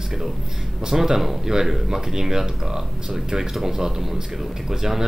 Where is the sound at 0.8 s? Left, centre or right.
Centre.